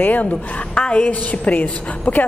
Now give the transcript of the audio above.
A este preço, porque